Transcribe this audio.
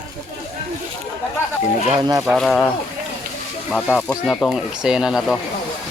Pinugahan na para matapos na tong eksena na to.